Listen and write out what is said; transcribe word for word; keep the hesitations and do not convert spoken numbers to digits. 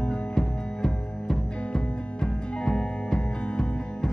(no speech)